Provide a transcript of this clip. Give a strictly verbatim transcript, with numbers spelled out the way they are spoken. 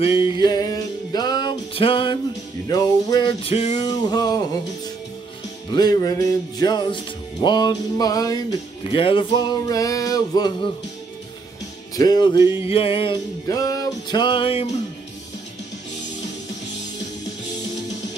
The end of time, you know we're two hearts, believing in just one mind, together forever, till the end of time.